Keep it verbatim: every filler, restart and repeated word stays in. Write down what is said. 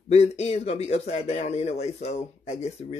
But in the end, it's gonna be upside down anyway, so I guess it really.